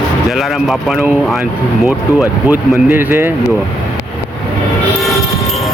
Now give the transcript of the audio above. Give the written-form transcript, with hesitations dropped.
જલારામ બાપાનું આ મોટું અદ્ભુત મંદિર છે, જુઓ.